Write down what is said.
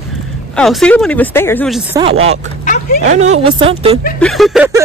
Oh, see, it wasn't even stairs. It was just a sidewalk. I knew it was something.